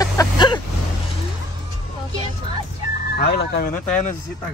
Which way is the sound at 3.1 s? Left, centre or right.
Left.